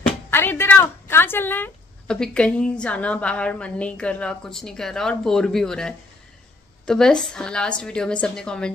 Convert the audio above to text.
अरे इधर आओ, कहाँ चलना है? अभी कहीं जाना बाहर मन नहीं कर रहा, कुछ नहीं कर रहा और बोर भी हो रहा है। तो बस लास्ट वीडियो में सबने कमेंट।